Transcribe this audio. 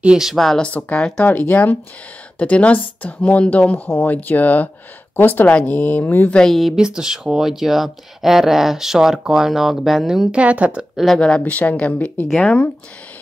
És válaszok által, igen. Tehát én azt mondom, hogy Kosztolányi művei biztos, hogy erre sarkalnak bennünket, hát legalábbis engem igen.